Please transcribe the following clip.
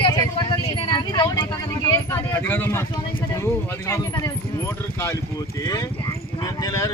అది కాదమ్మా, ఇప్పుడు అది కాదు. మోటార్ కాలిపోతే.